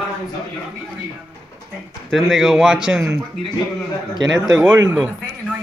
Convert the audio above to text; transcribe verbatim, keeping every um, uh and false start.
This nigga watching que este gordo.